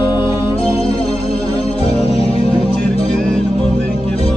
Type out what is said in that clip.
Încercând mă vei chema.